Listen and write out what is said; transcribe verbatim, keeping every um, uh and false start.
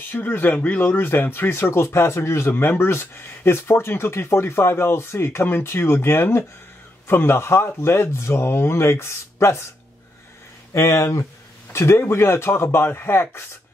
Shooters and reloaders and Three Circles passengers and members, it's Fortune Cookie forty-five L C coming to you again from the Hot Lead Zone Express. And today we're gonna talk about hacks.